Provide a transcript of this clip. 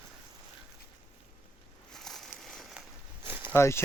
Ha.